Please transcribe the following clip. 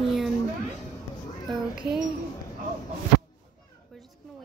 And okay, we're just gonna wait.